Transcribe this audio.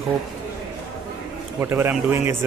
Hope whatever I'm doing is